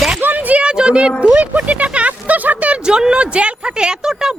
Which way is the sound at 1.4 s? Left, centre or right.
Right.